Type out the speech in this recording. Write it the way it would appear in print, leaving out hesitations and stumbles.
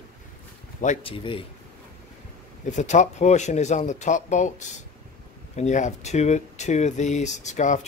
Like TV. If the top portion is on the top bolts and you have two of these scarf